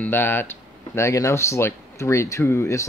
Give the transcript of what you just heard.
That. Now again, that was like 3, 2. It's